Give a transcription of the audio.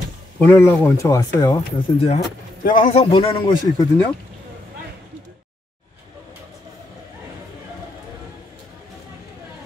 보내려고 얹혀 왔어요. 그래서 이제 제가 항상 보내는 곳이 있거든요.